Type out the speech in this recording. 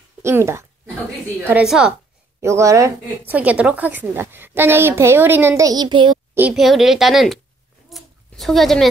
그래서 요거를 소개하도록 하겠습니다. 일단 여기 배율이 있는데 이 배율 일단은 소개하자면.